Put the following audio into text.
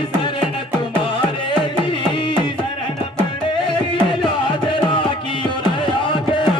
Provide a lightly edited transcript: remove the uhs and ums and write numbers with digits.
शरण तुम्हारे जी, शरण पड़े की लाज राखियो रे आगे।